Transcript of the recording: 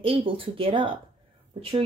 able to get up. But you're